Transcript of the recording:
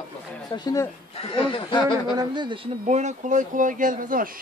Ya şimdi onu söyleyeyim, önemli değil de şimdi boyuna kolay kolay gelmez ama şu